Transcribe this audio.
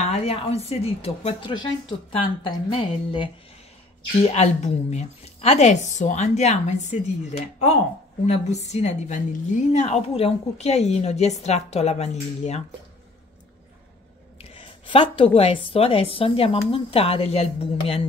Aria ho inserito 480 ml di albumi. Adesso andiamo a inserire o una bustina di vanillina oppure un cucchiaino di estratto alla vaniglia. Fatto questo, adesso andiamo a montare gli albumi a